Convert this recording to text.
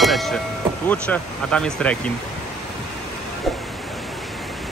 Też się tłucze, a tam jest rekin.